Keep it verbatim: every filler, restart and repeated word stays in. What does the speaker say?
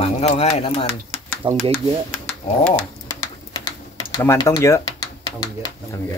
มังเข้าให้น้ำมัน ต้องเยอะ อ๋อ น้ำมันต้องเยอะ ๆต้องเยอะต้องเยอะ